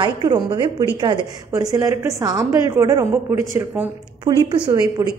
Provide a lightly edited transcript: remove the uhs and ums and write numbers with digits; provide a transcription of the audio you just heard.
வாய்க்கு ரொம்பவே பிடிக்காது. ஒரு சிலருக்கு சாம்பல் கூட ரொம்ப பிடிச்சிருக்கும், புளிப்பு சுவை பிடிக்கும்.